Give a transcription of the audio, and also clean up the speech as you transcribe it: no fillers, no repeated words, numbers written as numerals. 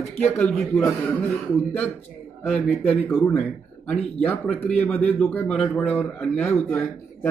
राजकीय कलगीतुरा करणं हे कोणत्याच नेत्यांनी करू नये आणि या प्रक्रियेमध्ये जो काही मराठवाड्यावर अन्याय होतोय.